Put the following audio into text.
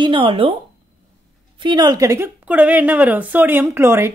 Phenol கிடைக்கும். கூடவே என்ன வரும்? Sodium chloride.